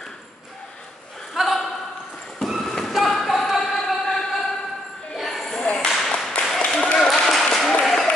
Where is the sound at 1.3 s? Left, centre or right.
Centre.